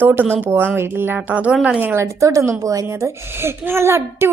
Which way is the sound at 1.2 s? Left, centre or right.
Right.